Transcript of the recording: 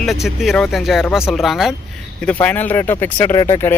7,25,000 ரூபாய் சொல்கிறாங்க. இது ஃபைனல் ரேட்டோ ஃபிக்ஸட் ரேட்டோ கிடையாது.